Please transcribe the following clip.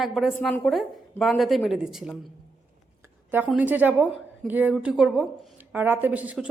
একবারে স্নান করে বারান্দাতেই মেলে দিচ্ছিলাম। তো এখন নিচে যাব, গিয়ে রুটি করব। আর রাতে বিশেষ কিছু।